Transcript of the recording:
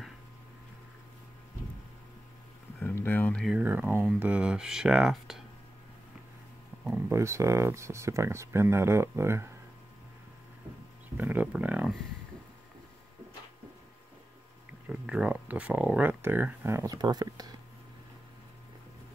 And down here on the shaft on both sides. Let's see if I can spin that up though. Spin it up or down. Drop the fall right there. That was perfect.